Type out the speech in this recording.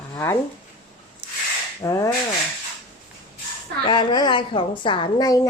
าร การละลายของสารใน